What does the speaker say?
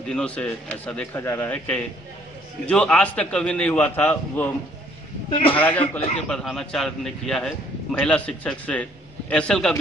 दिनों से ऐसा देखा जा रहा है कि जो आज तक कभी नहीं हुआ था वो महाराजा कॉलेज के प्रधानाचार्य ने किया है। महिला शिक्षक से एसएल का।